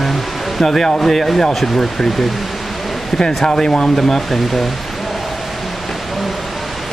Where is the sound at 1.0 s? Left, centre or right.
Centre.